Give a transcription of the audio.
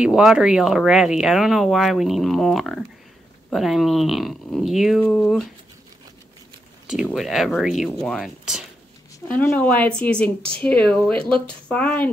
Watery already. I don't know why we need more, but I mean, you do whatever you want. I don't know why it's using 2. It looked fine.